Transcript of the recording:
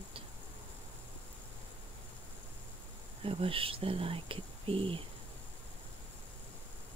I wish that I could be.